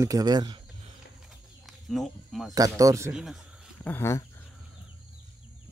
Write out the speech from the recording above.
Que ver. No, más 14. Ajá.